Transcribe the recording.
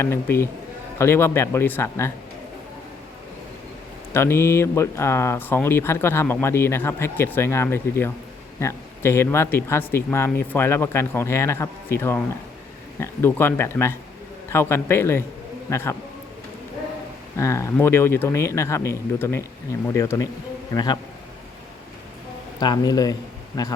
1 ปี เขาเรียกว่าแบตบริษัทนะ ตอนนี้ ของรีพัทก็ทำออกมาดีนะครับ แพ็กเกจสวยงามเลยทีเดียวเนี่ยจะเห็นว่าติดพลาสติกมามีฟอยล์รับประกันของแท้นะครับ สีทองเนี่ยดูก้อนแบตเห็นไหมเท่ากันเป๊ะเลยนะครับ โมเดลอยู่ตรงนี้นะครับนี่ดูตรงนี้นี่โมเดลตัวนี้เห็นไหมครับ ตามนี้เลยนะครับ